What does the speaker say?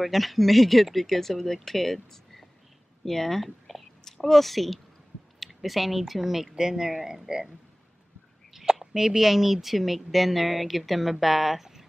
We're gonna make it because of the kids. Yeah, we'll see. Because I need to make dinner, and then maybe I need to make dinner, give them a bath.